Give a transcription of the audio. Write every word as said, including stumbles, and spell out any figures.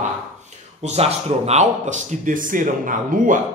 Os astronautas que descerão na Lua.